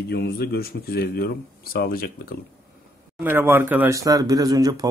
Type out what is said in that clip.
Videomuzda görüşmek üzere diyorum. Sağlıcakla kalın. Merhaba arkadaşlar. Biraz önce